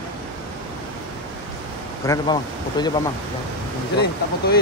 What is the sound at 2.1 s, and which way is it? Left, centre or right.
Speech, centre.